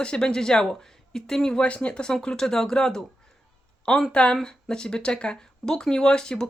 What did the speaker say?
Co się będzie działo. I tymi właśnie, to są klucze do ogrodu. On tam na ciebie czeka. Bóg miłości, Bóg.